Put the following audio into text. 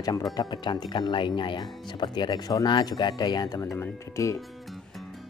Produk kecantikan lainnya ya, seperti Rexona juga ada ya teman-teman. Jadi